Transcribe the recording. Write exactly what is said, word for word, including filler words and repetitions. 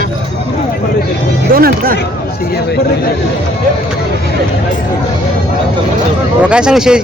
दोन आहेत का? हो, काय सांग?